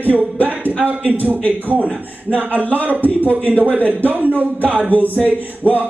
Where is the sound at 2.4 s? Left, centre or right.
Right.